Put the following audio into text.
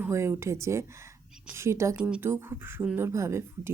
হয়ে উঠেছে, সেটা কিন্তু খুব সুন্দরভাবে ফুটিয়ে।